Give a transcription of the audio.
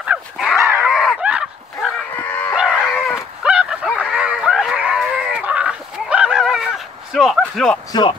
Все, все, все.